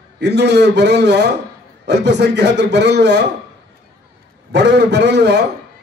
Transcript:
ಹಿಂದುಳಿದವರು ಬರಲ್ವಾ? ಅಲ್ಪಸಂಖ್ಯಾತರು ಬರಲ್ವಾ? ಬಡವರು ಬರಲ್ವಾ?